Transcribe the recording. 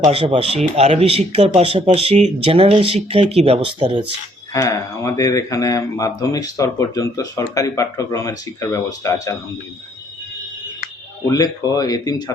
পাশাপাশি আরবি শিক্ষার পাশাপাশি জেনারেল শিক্ষায় কি ব্যবস্থা রয়েছে? হ্যাঁ, আমাদের এখানে মাধ্যমিক স্তর পর্যন্ত সরকারি পাঠ্যক্রমের শিক্ষার ব্যবস্থা আছে আলহামদুলিল্লাহ। উল্লেখ্য, এতিম।